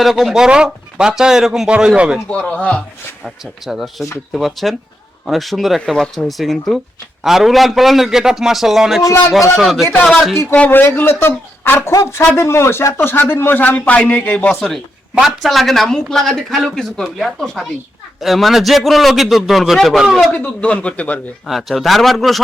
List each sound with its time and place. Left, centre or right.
0.0 s speech: centre
2.3 s speech: centre
3.2 s speech: centre
9.0 s a man's voice: left
9.6 s speech: centre
10.0 s speech: centre
10.5 s a man's voice: left
15.2 s speech: centre
20.3 s speech: centre
21.4 s speech: centre